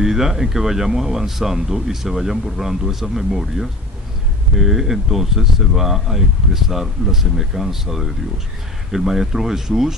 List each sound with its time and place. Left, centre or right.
0.0 s speech: centre